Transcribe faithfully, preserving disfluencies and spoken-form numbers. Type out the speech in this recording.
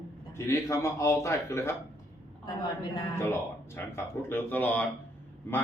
ทีนี้คำว่า altijd คืออะไรครับ ตลอดเวลา ตลอด ฉันขับรถเร็วตลอด